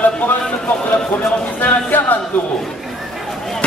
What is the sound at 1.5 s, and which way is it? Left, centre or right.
Music, left.